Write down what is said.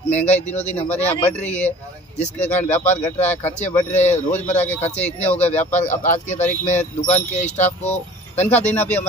महंगाई दिनों दिन हमारे यहाँ बढ़ रही है, जिसके कारण व्यापार घट रहा है, खर्चे बढ़ रहे हैं, रोजमर्रा के खर्चे इतने हो गए। व्यापार अब आज के तारीख में दुकान के स्टाफ को तनख्वाह देना भी हमारे।